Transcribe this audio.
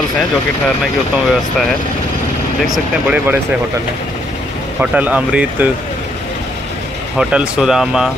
हैं जो कि ठहरने की उत्तम व्यवस्था है। देख सकते हैं बड़े बड़े से होटल हैं, होटल अमृत, होटल सुदामा।